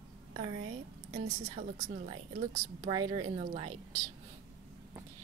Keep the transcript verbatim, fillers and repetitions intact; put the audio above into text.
Alright, and this is how it looks in the light. It looks brighter in the light.